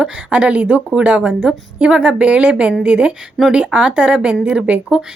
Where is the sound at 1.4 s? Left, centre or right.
Centre.